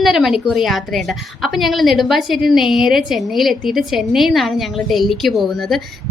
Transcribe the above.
1.5 മണിക്കൂർ യാത്രയുണ്ട്. അപ്പം ഞങ്ങൾ നെടുമ്പാശ്ശേരിയിൽ നേരെ ചെന്നൈയിലെത്തിയിട്ട് ചെന്നൈയിൽ നിന്നാണ് ഞങ്ങൾ ഡൽഹിക്ക് പോകുന്നത്.